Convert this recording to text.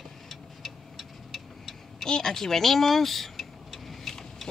Y aquí venimos.